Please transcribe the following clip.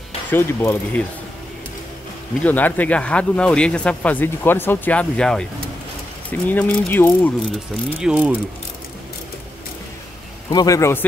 Show de bola, guerreiros. Milionário tá agarrado na orelha, já sabe fazer de cor e salteado já, olha. Esse menino é um menino de ouro, meu Deus do céu, menino de ouro. Como eu falei pra vocês,